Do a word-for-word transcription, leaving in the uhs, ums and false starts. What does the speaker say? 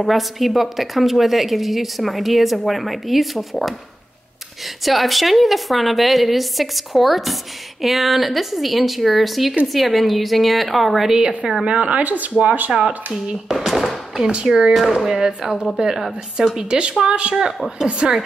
Recipe book that comes with it, gives you some ideas of what it might be useful for. So I've shown you the front of it. It is six quarts, and this is the interior. So you can see I've been using it already a fair amount. I just wash out the interior with a little bit of soapy dishwasher, sorry,